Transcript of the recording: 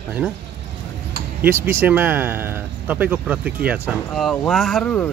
होइन? यस विषयमा तपाईँको प्रतिक्रिया छ? उहाँहरू।